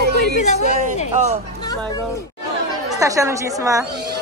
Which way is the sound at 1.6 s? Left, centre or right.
Centre.